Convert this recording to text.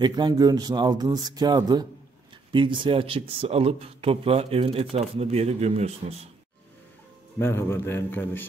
Ekran görüntüsünü aldığınız kağıdı bilgisayar çıktısı alıp toprağa evin etrafında bir yere gömüyorsunuz. Merhaba değerli kardeşlerim.